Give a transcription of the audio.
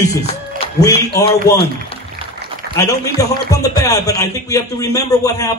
We are one. I don't mean to harp on the bad, but I think we have to remember what happened.